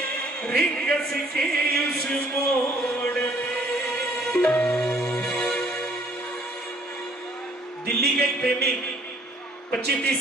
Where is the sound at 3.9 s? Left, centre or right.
Centre.